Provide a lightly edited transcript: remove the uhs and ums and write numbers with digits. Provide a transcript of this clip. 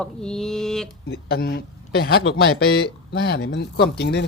อกอีก อันไปหักดอกไม้ไปหน้านี่มันความจริงหรือ